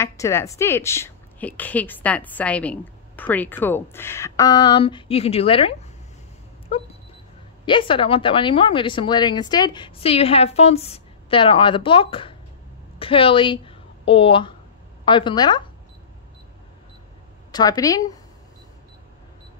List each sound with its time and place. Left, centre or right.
0.0 s a woman's voice: centre
6.7 s a sound: left
7.6 s a woman's voice: centre
17.5 s a woman's voice: centre